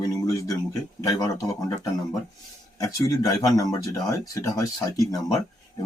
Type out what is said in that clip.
নিউমোলজিস্টদের মুখে, ড্রাইভার অথবা conductor number. Actually driver number যেটা হয় সেটা হয় সাইকিক নাম্বার।